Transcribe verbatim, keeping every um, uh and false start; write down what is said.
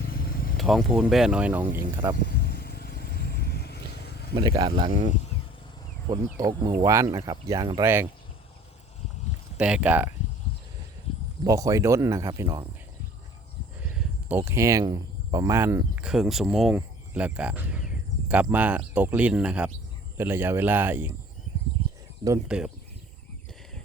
ทองพูนแบ่น้อยหนองอิงครับ บรรยากาศหลัง ฝนตกเมื่อวานนะครับอย่างแรง แต่กะ บ่ค่อยดนนะครับพี่น้อง ตกแห้งประมาณครึ่งชั่วโมง แล้วก็ กลับมาตกลิ้นนะครับ เป็นระยะเวลาอีก โดนเติบ